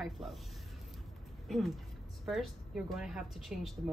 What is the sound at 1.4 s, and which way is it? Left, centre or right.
A woman's voice, centre.